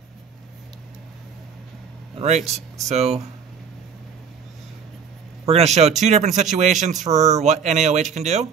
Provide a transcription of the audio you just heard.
All right, so we're going to show two different situations for what NaOH can do.